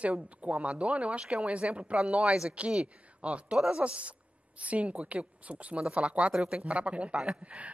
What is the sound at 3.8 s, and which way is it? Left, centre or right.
Speech, right.